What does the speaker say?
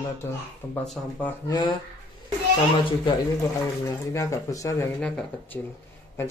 Ada tempat sampahnya, sama juga ini untuk airnya. Ini agak besar, yang ini agak kecil. Dan